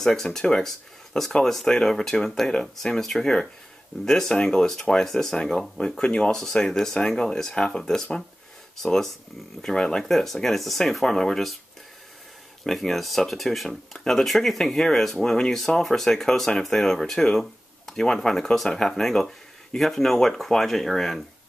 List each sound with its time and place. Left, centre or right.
0.0 s speech: centre
12.6 s speech: centre